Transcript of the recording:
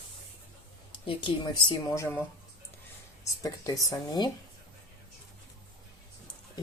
Який ми всі можемо спекти самі.